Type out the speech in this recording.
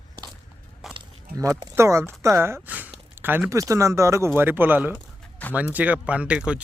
మొత్తం అంతా కనిపిస్తున్నంత వరకు వరి పొలాలు మంచిగా పంటకి.